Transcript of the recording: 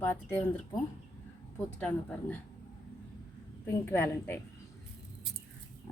பார்த்துட்டே வந்திருப்போம். பூத்துட்டாங்க பாருங்கள். Pink Valentine.